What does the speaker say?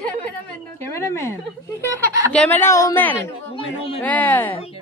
Cameraman. Camera woman.